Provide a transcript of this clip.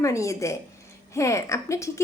বানিয়ে দেয়। হ্যাঁ, আপনি ঠিকই।